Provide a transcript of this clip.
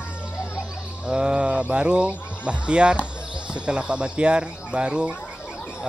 Baru Bahtiar, setelah Pak Bahtiar baru.